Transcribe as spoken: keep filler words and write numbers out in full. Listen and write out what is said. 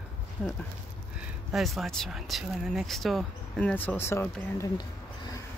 Those lights are on too in the next door, and that's also abandoned.